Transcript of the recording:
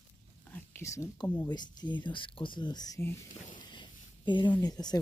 Aquí son como vestidos, cosas así. Pero les aseguro.